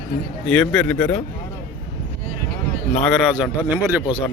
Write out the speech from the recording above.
ఏం పేరు నీ పేరు? నాగరాజు అంట. నెంబర్ చెప్పు సార్.